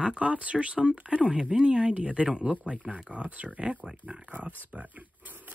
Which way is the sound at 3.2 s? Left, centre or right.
Right.